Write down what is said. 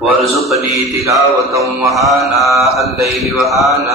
وارزقني تلاوته وآناء الليل وآناء.